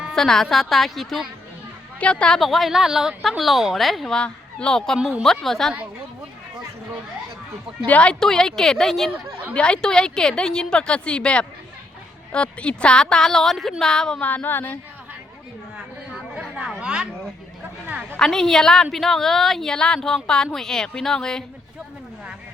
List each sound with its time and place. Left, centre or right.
0.1 s a woman's voice: centre
2.0 s speech: centre
2.4 s a woman's voice: centre
4.1 s a woman's voice: centre
7.9 s speech: centre
8.2 s speech: centre
14.2 s speech: left
16.8 s a sound: centre
18.2 s speech: centre